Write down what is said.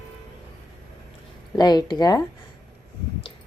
లైట్గా.